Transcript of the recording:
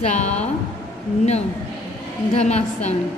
सा न, घमासान।